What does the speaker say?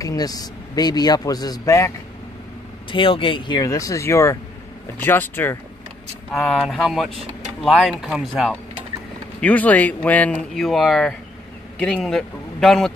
This baby up was this back tailgate here. This is your adjuster on how much lime comes out. Usually when you are getting done with